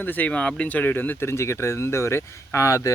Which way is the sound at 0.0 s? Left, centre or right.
Left.